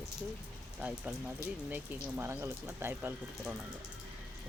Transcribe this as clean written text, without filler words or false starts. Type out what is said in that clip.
தாய்ப்பால் மாதிரி இன்றைக்கி எங்கள் மரங்களுக்கெல்லாம் தாய்ப்பால் கொடுக்குறோம் நாங்கள்.